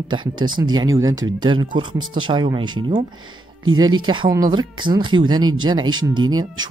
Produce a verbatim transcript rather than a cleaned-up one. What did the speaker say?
تاع نتاسند يعني ودان تبدل نكور خمسطاش يوم عشرين يوم. لذلك حاولنا نركز نخي وداني جان عيش نديني.